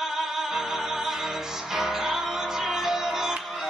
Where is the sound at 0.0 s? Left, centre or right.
Centre.